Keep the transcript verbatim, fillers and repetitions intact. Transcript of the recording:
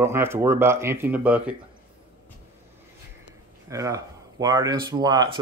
I don't have to worry about emptying the bucket. And I wired in some lights.